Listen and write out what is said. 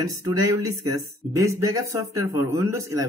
Today I will discuss best backup software for Windows 11.